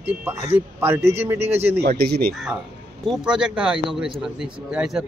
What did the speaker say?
ती हाजी पार्टीची मिटींग अशी न्ही. पार्टीची न्ही. हा, खूब प्रोजेक्ट आहा इनॉग्रेशनाक न्ही. आयज.